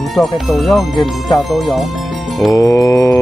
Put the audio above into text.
Butuhke toya nggih buta toya. Oh.